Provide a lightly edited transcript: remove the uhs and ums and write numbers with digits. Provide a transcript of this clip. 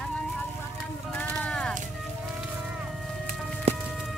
Jangan kaliwatan lebar.